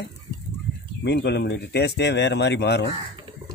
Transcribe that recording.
மீன் குழம்புடைய டேஸ்ட்டே வேறு மாதிரி மாறும்.